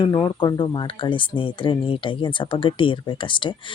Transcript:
ನೋಡಿಕೊಂಡು ಮಾಡ್ಕೊಳ್ಳಿ ಸ್ನೇಹಿತರೆ, ನೀಟಾಗಿ ಒಂದು ಸ್ವಲ್ಪ ಗಟ್ಟಿ ಇರಬೇಕಷ್ಟೆ.